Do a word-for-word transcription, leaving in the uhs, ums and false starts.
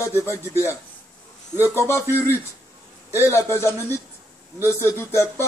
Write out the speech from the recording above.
Devant Gibéa. Le combat fut rude et les Benjaminites ne se doutaient pas.